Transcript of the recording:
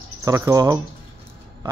تركوهم.